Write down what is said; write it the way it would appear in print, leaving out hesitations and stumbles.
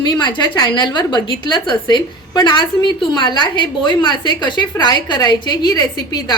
तुम्ही माझ्या चॅनलवर बघितलंच असेल, पण आज मी तुम्हाला हे बोय मासे कसे फ्राय करायचे ही रेसिपी.